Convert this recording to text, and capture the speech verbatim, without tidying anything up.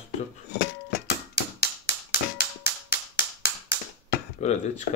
Tutup böyle de çıkar.